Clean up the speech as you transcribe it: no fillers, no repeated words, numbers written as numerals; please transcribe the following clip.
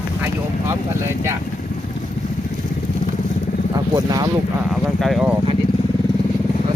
อาโยมพร้อมกันเลยจ้ะ อ่ะกวดน้ำลูกอ่ะเอากรรไกรออก อันนี้